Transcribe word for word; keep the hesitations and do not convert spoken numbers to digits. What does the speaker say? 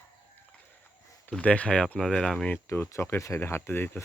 তো দেখাই আপনাদের, আমি একটু চকের সাইডে হাঁটতে যাইতেছি।